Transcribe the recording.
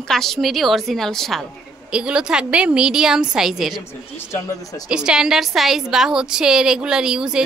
Kashmiri original শাল, এগুলো থাকবে মিডিয়াম সাইজের, স্ট্যান্ডার্ড সাইজ বা হচ্ছে রেগুলার ইউজের।